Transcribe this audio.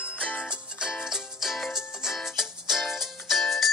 (no speech)